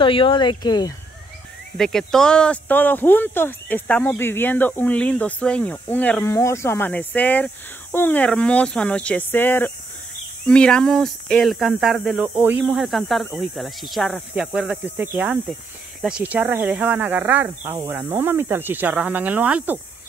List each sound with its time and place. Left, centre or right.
0.0 s speech: left
1.8 s speech: centre